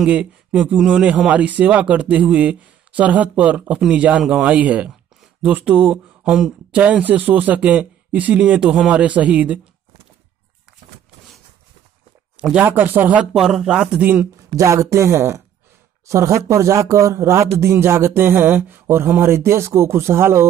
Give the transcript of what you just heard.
क्योंकि उन्होंने हमारी सेवा करते हुए सरहद पर अपनी जान गंवाई है। दोस्तों, हम चैन से सो सकें इसीलिए तो हमारे शहीद जाकर सरहद पर रात दिन जागते हैं, सरहद पर जाकर रात दिन जागते हैं और हमारे देश को खुशहाल।